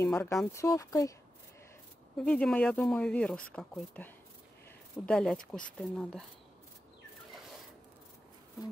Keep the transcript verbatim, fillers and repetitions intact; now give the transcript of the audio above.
Марганцовкой. Видимо, я думаю, вирус какой-то. Удалять кусты надо.